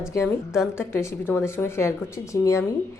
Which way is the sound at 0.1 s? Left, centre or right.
Centre.